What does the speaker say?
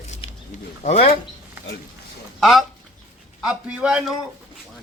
હવે આ પીવાનું.